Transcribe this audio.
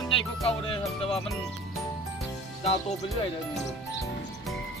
ใหญ่กว่าเก่าเลยครับ แต่ว่ามัน ดาวโตไปเรื่อยเลย